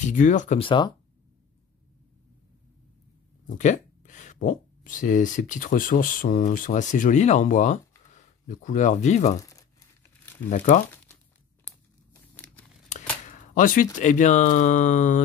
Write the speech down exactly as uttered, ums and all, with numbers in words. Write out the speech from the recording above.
Figures comme ça. Ok. Bon, ces, ces petites ressources sont, sont assez jolies là en bois, hein, de couleur vive. D'accord. Ensuite, eh bien,